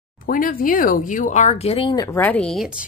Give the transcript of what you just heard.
Point of view, you are getting ready